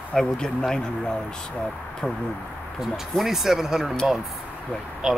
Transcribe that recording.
I will get $900 per room per month. $2,700 a month. Right.